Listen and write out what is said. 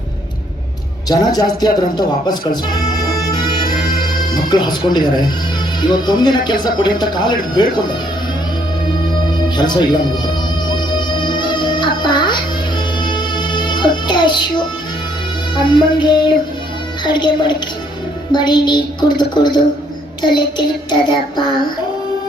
ಜನ ಜಾಸ್ತಿ ಆದ್ರಂತ ವಾಪಸ್ ಕಳ್ಸು. ಮಕ್ಕಳು ಹಸ್ಕೊಂಡಿದ್ದಾರೆ, ಇವತ್ತೊಂದಿನ ಕೆಲಸ ಕೊಡಿ ಅಂತ ಕಾಲಿಡಿದು ಬೇಡ್ಕೊಂಡೆ. ಕೆಲಸ ಇಲ್ಲ ಅಂದ್ಬಿಟ್ರು. ಅಪ್ಪ, ಹೊಟ್ಟೆ ಹಶು. ಅಮ್ಮಂಗೆ ಹೇಳು ಅಡುಗೆ ಮಾಡಕ್ಕೆ. ಬರೀ ನೀರು ಕುಡ್ದು ಕುಡ್ದು ತಲೆ ತಿರುಗ್ತದಪ್ಪ.